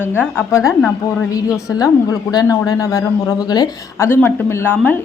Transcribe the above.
அப்போ தான் நான் போடுற வீடியோஸ் எல்லாம் உங்களுக்கு உடனே உடனே வரும் உறவுகளே. அது மட்டும் இல்லாமல்.